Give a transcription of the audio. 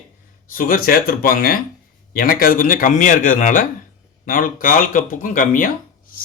Sugar சேர்த்துருப்பாங்க. எனக்கு அது கொஞ்சம் கம்மியாக இருக்கிறதுனால நான் ஒரு கால் கப்புக்கும் கம்மியாக.